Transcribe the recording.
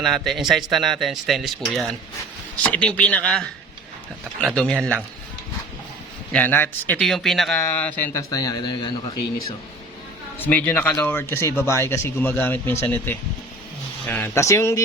Natin, yung side stand natin, stainless po yan. So, ito yung pinaka, nadumihan lang. Yan, ito yung pinaka center stand niya. Kita nyo gaano kakinis, oh. Tapos medyo naka-lowered kasi babae kasi gumagamit minsan ito eh. Yan. Tapos yung